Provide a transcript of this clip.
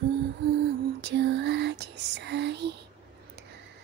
文鳥アジサイ。